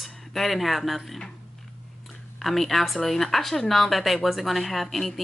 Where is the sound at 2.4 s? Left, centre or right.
Centre.